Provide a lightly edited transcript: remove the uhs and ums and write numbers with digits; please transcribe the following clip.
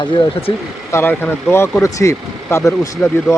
হাজিরা এসেছি, তারা এখানে দোয়া করেছি, তাদের উসিলা দিয়ে দোয়া।